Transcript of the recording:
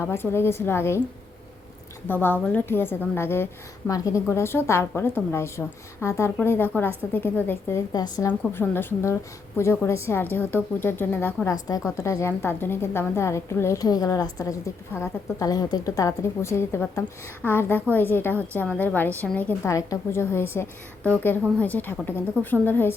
বাবা চলে গেছিলো আগেই। তো বাবা বললো ঠিক আছে তোমরা আগে মার্কেটিং করে আসো, তারপরে তোমরা এসো। আর তারপরেই দেখো রাস্তাতে কিন্তু দেখতে দেখতে আসছিলাম, খুব সুন্দর সুন্দর পুজো করেছে। আর যেহেতু পুজোর জন্য দেখো রাস্তায় কতটা জ্যাম, তার জন্য কিন্তু আমাদের আরেকটু লেট হয়ে গেল। রাস্তাটা যদি একটু ফাঁকা থাকতো তাহলে হয়তো একটু তাড়াতাড়ি পৌঁছে যেতে পারতাম। আর দেখো এই যে এটা হচ্ছে আমাদের বাড়ির সামনেই কিন্তু আরেকটা পুজো হয়েছে। তো কীরকম হয়েছে ঠাকুরটা কিন্তু খুব সুন্দর হয়েছে।